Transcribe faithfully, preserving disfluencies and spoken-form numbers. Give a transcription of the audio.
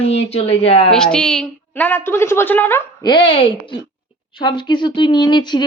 নিয়ে চলে যায়। মিষ্টি, না না, তুমি কিছু বলছো না ওরা। এই সব কিছু তুই নিয়ে নে, ছিঁড়ে।